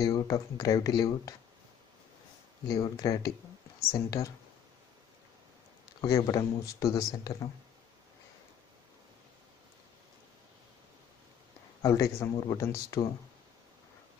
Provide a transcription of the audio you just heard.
Layout of gravity layout, layout gravity center. Okay, button moves to the center now. I will take some more buttons to